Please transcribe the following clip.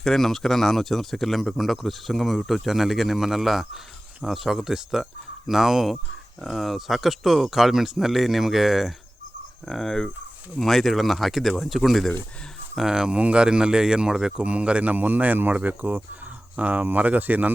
ನಮಸ್ಕಾರ, ನಾನು ಚಂದ್ರಶೇಖರ್ ಲಿಂಬೆಕೊಂಡ, ಕೃಷಿ ಸಂಗಮ ಯೂಟ್ಯೂಬ್ ಚಾನಲ್ಗೆ ನಿಮ್ಮನ್ನೆಲ್ಲ ಸ್ವಾಗತಿಸ್ತಾ, ನಾವು ಸಾಕಷ್ಟು ಕಾಳುಮೆಣಸಿನಲ್ಲಿ ನಿಮಗೆ ಮಾಹಿತಿಗಳನ್ನು ಹಾಕಿದ್ದೇವೆ, ಹಂಚಿಕೊಂಡಿದ್ದೇವೆ. ಮುಂಗಾರಿನಲ್ಲಿ ಏನು ಮಾಡಬೇಕು, ಮುಂಗಾರಿನ ಮುನ್ನ ಏನು ಮಾಡಬೇಕು, ಮರಗಸಿ ನಂತರ.